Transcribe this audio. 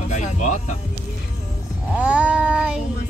Gaivota? Ai.